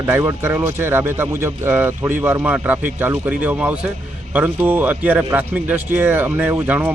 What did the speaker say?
Divert કરેલો છે. રાબેતા મુજબ થોડી વારમાં ટ્રાફિક ચાલુ કરી દેવામાં આવશે, પરંતુ અત્યારે પ્રાથમિક દ્રષ્ટિએ અમને એવું જાણવા